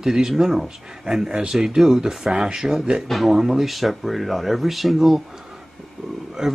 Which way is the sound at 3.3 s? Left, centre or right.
Centre.